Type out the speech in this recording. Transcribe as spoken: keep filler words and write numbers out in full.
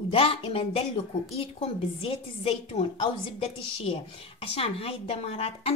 ودائما دلكوا ايدكم بالزيت الزيتون أو زبدة الشيا عشان هاي الدمارات. أنا.